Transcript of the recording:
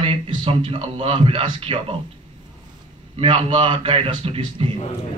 Is something Allah will ask you about. May Allah guide us to this deen.